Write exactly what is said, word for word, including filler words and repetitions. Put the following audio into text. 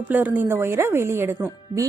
இருந்து இந்த ஒயரை வெளியே எடுக்கணும்.